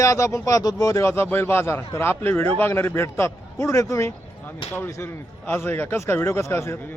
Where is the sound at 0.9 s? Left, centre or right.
Left.